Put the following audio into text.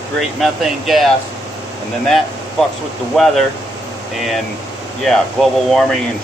Create methane gas, and then that fucks with the weather, and yeah, global warming and